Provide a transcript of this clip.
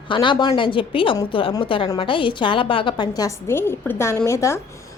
హనాబాండ్ అని చెప్పి అమ్ముతారనమాట. ఇది చాలా బాగా పనిచేస్తుంది. ఇప్పుడు దాని మీద